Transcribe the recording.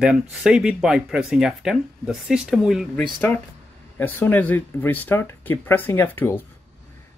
Then save it by pressing F10. The system will restart. As soon as it restarts, keep pressing F12.